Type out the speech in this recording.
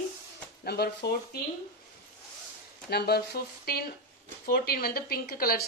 Number 14, number 15, 14 வந்து pink colour.